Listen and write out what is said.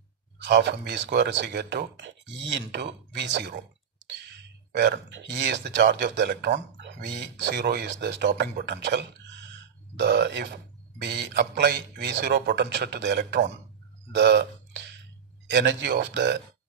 Half mv square is equal to E into V0, where E is the charge of the electron, V0 is the stopping potential. If we apply V0 potential to the electron, the energy of the